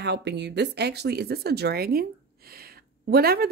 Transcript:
Helping you. This actually, is this a dragon? Whatever.